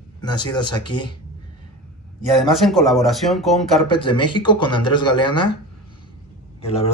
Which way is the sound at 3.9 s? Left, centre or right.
Centre.